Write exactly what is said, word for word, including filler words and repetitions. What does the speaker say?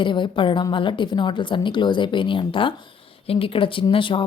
వేరే వైపు పడడం వల్ల టిఫిన్ హోటల్స్ అన్నీ క్లోజ్ అయిపోయినాయి అంట. ఇంక ఇక్కడ చిన్న షాప్.